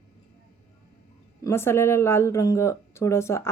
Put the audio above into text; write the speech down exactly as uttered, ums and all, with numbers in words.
मसाल्याला लाल रंग थोडासा.